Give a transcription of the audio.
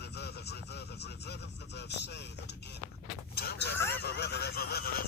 Reverb, reverb, reverb, reverb, say that again. Don't ever, ever, ever, ever, ever, ever.